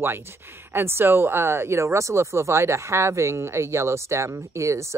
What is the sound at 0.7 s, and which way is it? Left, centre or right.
Speech, right.